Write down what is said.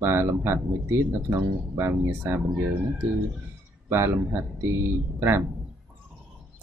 បាទលំហាត់មួយទៀតនៅក្នុងបាទវិញ្ញាសារបស់យើងហ្នឹងគឺបាទលំហាត់ទី5។